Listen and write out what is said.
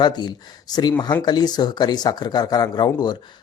शहरातील श्री महांकाली सहकारी साखर कारखाना ग्राउंडवर.